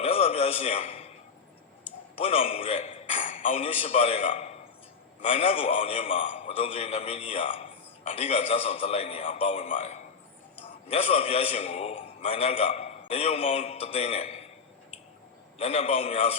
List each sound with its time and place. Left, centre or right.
0.0 s a sound: left
2.1 s a man's voice: left
15.5 s a man's voice: left